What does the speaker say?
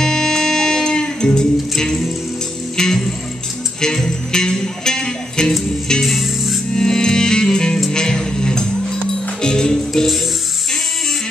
(no speech)